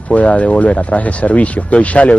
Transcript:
Pueda devolver a través de servicios que hoy ya le